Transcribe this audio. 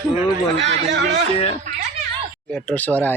ખૂબ હલકો થઈ ગયો છે. વેટર્સ વાળા.